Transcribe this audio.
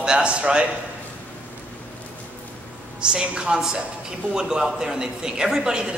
Best, right? Same concept. People would go out there and they'd think. Everybody that